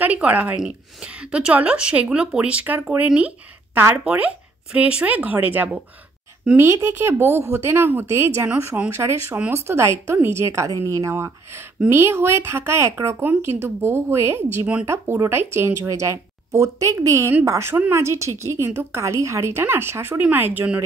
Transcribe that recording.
করা হয়নি। তো চলো সেগুলো পরিষ্কার করে নিই, তারপরে ফ্রেশ হয়ে ঘরে যাব। মেয়ে থেকে বউ হতে না হতেই যেন সংসারের সমস্ত দায়িত্ব নিজের কাঁধে নিয়ে নেওয়া। মেয়ে হয়ে থাকা একরকম, কিন্তু বউ হয়ে জীবনটা পুরোটাই চেঞ্জ হয়ে যায়। প্রত্যেক দিন বাসন মাজি ঠিকই, কিন্তু কালি হাঁড়িটা না শাশুড়ি মায়ের জন্য।